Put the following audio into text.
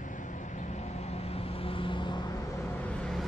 (no speech)